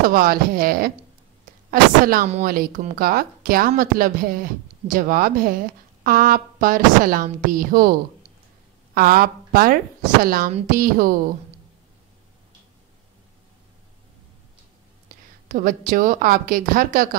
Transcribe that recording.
सवाल है, अस्सलामुअलैकुम का क्या मतलब है? जवाब है, आप पर सलामती हो। आप पर सलामती हो। तो बच्चों, आपके घर का।